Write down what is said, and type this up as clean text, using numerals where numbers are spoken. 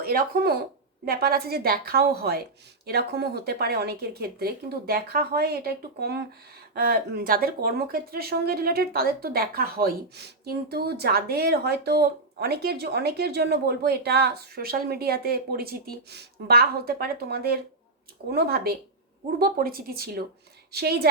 এরকমও ব্যাপার আছে যে দেখাও হয়, এরকমও হতে পারে অনেকের ক্ষেত্রে, কিন্তু দেখা হয় এটা একটু কম। যাদের কর্মক্ষেত্রের সঙ্গে রিলেটেড তাদের তো দেখা হয়, কিন্তু যাদের হয়তো অনেকের জন্য বলবো এটা সোশ্যাল মিডিয়াতে পরিচিতি বা হতে পারে তোমাদের কোনোভাবে পূর্ব পরিচিতি ছিল, সেই।